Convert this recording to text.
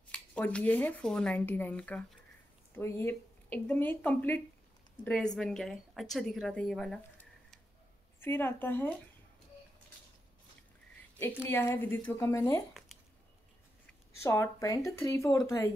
और ये है 499 का। तो ये एकदम ये कंप्लीट ड्रेस बन गया है, अच्छा दिख रहा था ये वाला। फिर आता है एक लिया है विदित्व का मैंने शॉर्ट पैंट, 3/4 है।